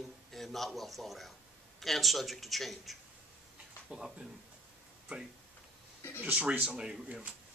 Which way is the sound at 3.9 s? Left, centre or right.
Centre.